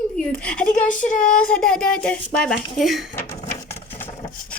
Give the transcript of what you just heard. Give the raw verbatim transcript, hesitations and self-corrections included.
Büyük. Hadi görüşürüz. Hadi hadi hadi. Bay bay.